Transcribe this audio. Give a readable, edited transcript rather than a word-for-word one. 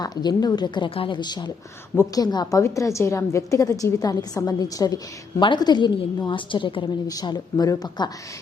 ఎన్నో రకరకాల విషయాలు, ముఖ్యంగా పవిత్ర జయరాం వ్యక్తిగత జీవితానికి సంబంధించినవి మనకు తెలియని ఎన్నో ఆశ్చర్యకరమైన విషయాలు. మరోపక్క